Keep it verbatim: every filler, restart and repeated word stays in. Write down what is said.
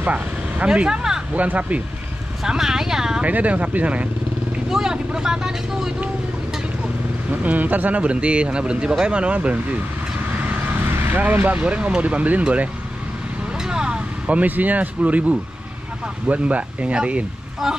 Pak, kambing. Ya, sama. Bukan sapi. Sama ayam. Kayaknya ada yang sapi sana ya. Itu yang di perempatan itu, itu ikut-ikut. Mm-mm, ntar sana berhenti, sana berhenti. Pokoknya mana-mana berhenti. Nah, kalau Mbak goreng kalau mau diambilin boleh. Boleh lah. Komisinya sepuluh ribu. Apa? Buat Mbak yang nyariin. Oh.